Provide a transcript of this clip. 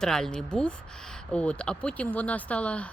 Центральний був. От, а потім вона стала.